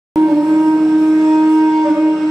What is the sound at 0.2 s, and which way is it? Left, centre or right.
Music, centre.